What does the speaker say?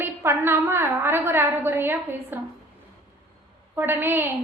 பண்ணாமல் அரைகுறை அரைகுறையாக பேசுகிறான். உடனே.